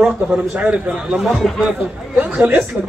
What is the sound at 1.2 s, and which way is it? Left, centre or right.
Speech, centre.